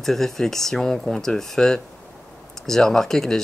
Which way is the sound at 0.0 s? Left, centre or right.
Centre.